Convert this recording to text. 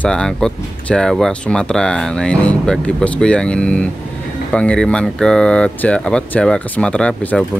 Angkut Jawa Sumatera. Nah, ini bagi bosku yang ingin pengiriman ke Jawa ke Sumatera bisa hubungi.